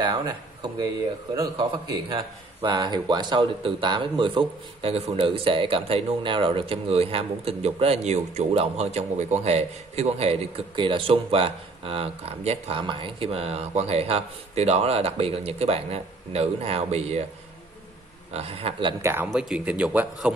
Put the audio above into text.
Đáo nè, không gây rất là khó phát hiện ha. Và hiệu quả sau từ 8 đến 10 phút là người phụ nữ sẽ cảm thấy nôn nao rạo rực trong người, ham muốn tình dục rất là nhiều, chủ động hơn trong việc quan hệ. Khi quan hệ thì cực kỳ là sung và cảm giác thỏa mãn khi mà quan hệ ha. Từ đó là đặc biệt là những cái bạn nữ nào bị lãnh cảm với chuyện tình dục á, không.